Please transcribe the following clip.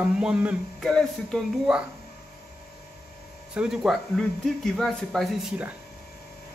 Moi-même, quel est cet endroit? Ça veut dire quoi? Le deal qui va se passer ici, là.